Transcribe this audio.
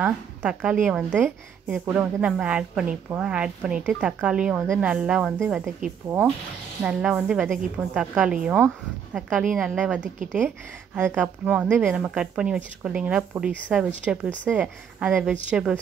தக்காளியை வந்து இது கூட வந்து நம்ம ஆட் பண்ணிப்போம். ஆட் பண்ணிவிட்டு தக்காளியும் வந்து நல்லா வந்து வதக்கிப்போம். நல்லா வந்து வதக்கிப்போம். தக்காளியும் நல்லா வதக்கிட்டு அதுக்கப்புறமா வந்து நம்ம கட் பண்ணி வச்சுருக்கோம் இல்லைங்களா பொடிசாக வெஜிடபிள்ஸு, அந்த வெஜிடபிள்ஸ்.